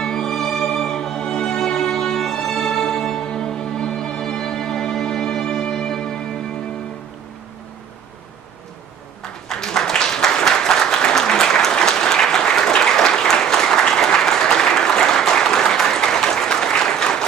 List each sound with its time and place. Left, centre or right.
0.0 s music: centre
9.5 s applause: centre